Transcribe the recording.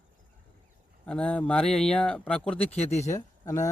અને મારી અહીંયા પ્રાકૃતિક ખેતી છે અને.